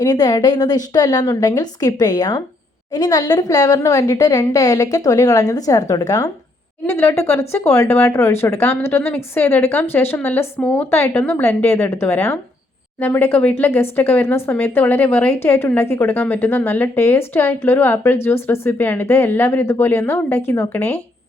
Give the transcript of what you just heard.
ഇനി ഇത് ആഡ് ചെയ്യുന്നത് ഇഷ്ടമല്ല എന്നുണ്ടെങ്കിൽ സ്കിപ്പ് ചെയ്യാം. ഇനി നല്ലൊരു ഫ്ലേവറിന് വേണ്ടിയിട്ട് 2 ഏലക്ക തൊലി കളഞ്ഞത് ചേർത്ത് കൊടുക്കാം. ഇനി ഇതിലോട്ട് കുറച്ച് കോൾഡ് വാട്ടർ ഒഴിച്ചു കൊടുക്കാം. എന്നിട്ടൊന്ന് മിക്സ് ചെയ്തെടുക്കാം. ശേഷം നല്ല സ്മൂത്തായിട്ടൊന്ന് ബ്ലെൻഡ് ചെയ്തെടുത്ത് വരാം. നമ്മുടെയൊക്കെ വീട്ടിലെ ഗസ്റ്റൊക്കെ വരുന്ന സമയത്ത് വളരെ വെറൈറ്റി ആയിട്ട് ഉണ്ടാക്കി കൊടുക്കാൻ പറ്റുന്ന നല്ല ടേസ്റ്റ് ആയിട്ടുള്ളൊരു ആപ്പിൾ ജ്യൂസ് റെസിപ്പിയാണിത്. എല്ലാവരും ഇതുപോലെയൊന്ന് ഉണ്ടാക്കി നോക്കണേ.